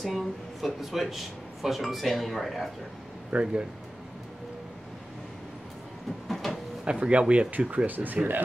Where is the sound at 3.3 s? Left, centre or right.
Centre.